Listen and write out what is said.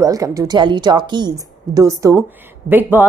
Welcome to Telly Talkies. दोस्तों, big boss.